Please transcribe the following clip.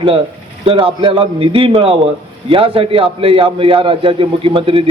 तर आपल्याला निधी मिळावं यासाठी आपले या राज्याचे मुख्यमंत्री.